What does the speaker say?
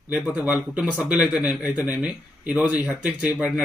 లేకపోతే వాళ్ళ కుటుంబ సభ్యులు అయితేనేమి ఈరోజు ఈ హత్యకు చేయబడిన.